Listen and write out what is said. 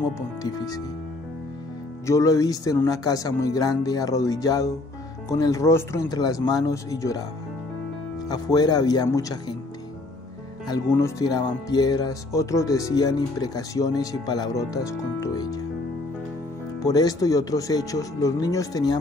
Pontífice. Yo lo he visto en una casa muy grande, arrodillado, con el rostro entre las manos y lloraba. Afuera había mucha gente. Algunos tiraban piedras, otros decían imprecaciones y palabrotas, contó ella. Por esto y otros hechos, los niños tenían